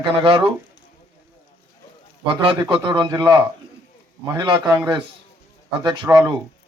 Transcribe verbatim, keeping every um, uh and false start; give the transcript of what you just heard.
వెంకన్న గారు, భద్రాద్రి కొత్తగూడెం జిల్లా మహిళా కాంగ్రెస్ అధ్యక్షురాలు.